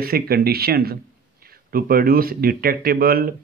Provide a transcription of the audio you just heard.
Conditions to produce detectable.